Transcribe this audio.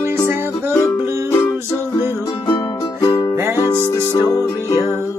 Always have the blues a little. That's the story of.